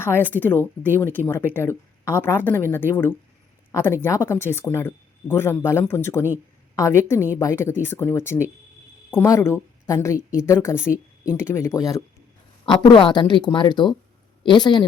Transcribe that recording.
నిస్సహాయ స్థితిలో దేవునికి మొరపెట్టాడు. ఆ ప్రార్థన విన్న దేవుడు అతని జ్ఞాపకం చేసుకున్నాడు. గుర్రం బలం పుంజుకొని ఆ వ్యక్తిని బయటకు తీసుకుని వచ్చింది. కుమారుడు, తండ్రి ఇద్దరు కలిసి ఇంటికి వెళ్ళిపోయారు. అప్పుడు ఆ తండ్రి కుమారుడితో, యేసయ్య.